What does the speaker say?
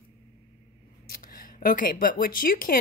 Okay, but what you can